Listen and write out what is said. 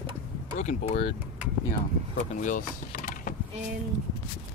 Broken board, you know, broken wheels. And.